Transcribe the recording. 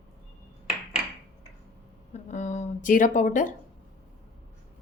Jeera powder.